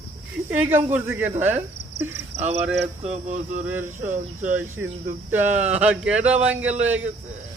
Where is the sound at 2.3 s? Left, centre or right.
Right.